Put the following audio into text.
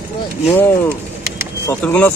ମୁଁ ଶତ୍ରୁଘ୍ନ।